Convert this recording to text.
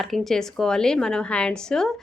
Marking చేసుకోవాలి మనం hands.